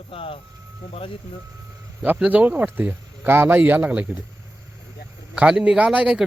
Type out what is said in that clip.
आपल्या जवळ का वाटतंय का? आला, या लागला इकडे खाली निघालाय का इकडे?